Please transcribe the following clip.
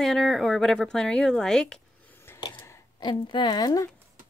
Planner or whatever planner you like. And then